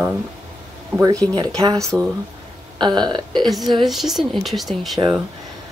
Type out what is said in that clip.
Working at a castle. So it's just an interesting show.